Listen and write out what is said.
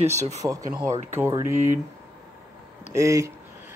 Just so fucking hardcore, dude. Hey.